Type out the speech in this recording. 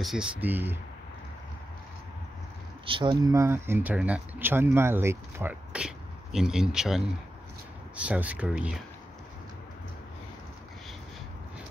This is the Cheonma Lake Park in Incheon, South Korea.